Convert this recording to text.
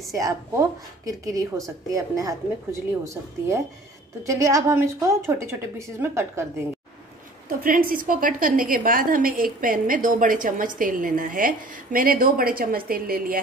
इससे आपको किरकिरी हो सकती है, अपने हाथ में खुजली हो सकती है। तो चलिए अब हम इसको छोटे छोटे पीसेस में कट कर देंगे। तो फ्रेंड्स, इसको कट करने के बाद हमें एक पैन में 2 बड़े चम्मच तेल लेना है। मैंने 2 बड़े चम्मच तेल ले लिया।